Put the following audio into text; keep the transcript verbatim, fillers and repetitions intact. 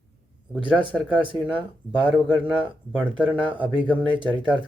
ગુજરાત સરકારશ્રીના ભાર વગરના ભણતરના અભિગમને ચરિતાર્થ.